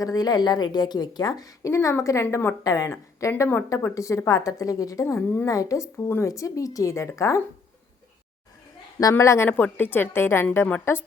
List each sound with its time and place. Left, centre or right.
0.0 s a woman's voice: left
2.3 s a woman's voice: left
2.6 s a woman's voice: left
9.1 s speech: left
9.7 s a woman's voice: left